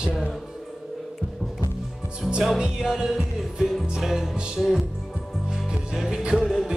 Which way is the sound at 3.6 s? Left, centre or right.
Centre.